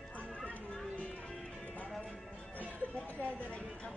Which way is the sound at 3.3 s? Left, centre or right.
Left.